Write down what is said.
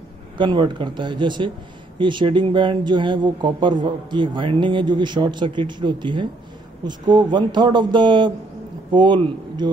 Convert करता है। जैसे ये शेडिंग बैंड जो है वो कॉपर की एक वाइंडिंग है जो कि शॉर्ट सर्किटेड होती है, उसको 1/3 of the pole जो।